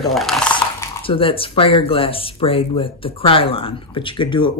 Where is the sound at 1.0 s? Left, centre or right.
Centre.